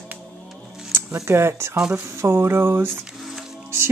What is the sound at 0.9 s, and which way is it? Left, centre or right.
Music, right.